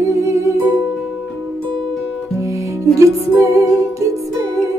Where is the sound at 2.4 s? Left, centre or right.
Right.